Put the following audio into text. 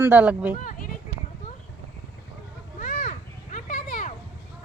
দেওয়া লাগবে।